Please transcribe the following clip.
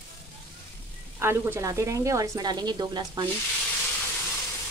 आलू को चलाते रहेंगे और इसमें डालेंगे 2 गिलास पानी।